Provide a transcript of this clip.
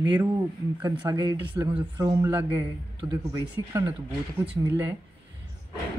मेरो कन सागे एड्रेस लगाऊं जो फ्रॉम लागे, तो देखो भाई सीखण ने तो बहुत कुछ मिले।